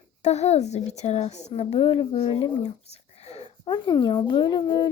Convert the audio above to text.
Daha hızlı biter aslında. Böyle böyle mi yapsak? Aynen ya, böyle böyle.